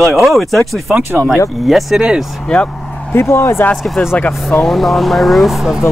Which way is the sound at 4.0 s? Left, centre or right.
Centre.